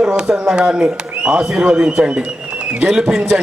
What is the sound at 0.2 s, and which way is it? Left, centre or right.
A man's voice, centre.